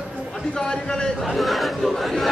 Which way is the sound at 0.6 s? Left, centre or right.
Centre.